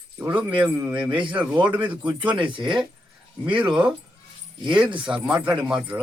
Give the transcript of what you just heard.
ఇప్పుడు మేము వేసిన రోడ్డు మీద కూర్చొనేసి మీరు ఏంది సార్ మాట్లాడు.